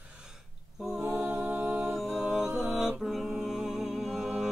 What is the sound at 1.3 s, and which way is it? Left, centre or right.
A capella, right.